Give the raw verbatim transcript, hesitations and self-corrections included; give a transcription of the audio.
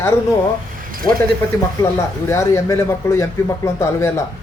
ಯಾರೂ ಕೋಟ್ಯಾಧಿಪತಿ ಮಕ್ಕಳಲ್ಲ ಇವ್ರು. ಯಾರು M L A ಮಕ್ಕಳು, ಎಂ ಪಿ ಮಕ್ಕಳು ಅಂತ ಅಲ್ವೇ ಅಲ್ಲ.